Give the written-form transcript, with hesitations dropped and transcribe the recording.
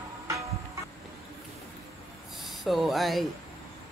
So I